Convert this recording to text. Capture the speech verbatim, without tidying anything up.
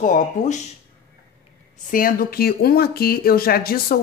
Copos, sendo que um aqui eu já dissolvi.